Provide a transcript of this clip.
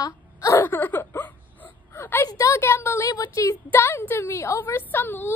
I still can't believe what she's done to me over some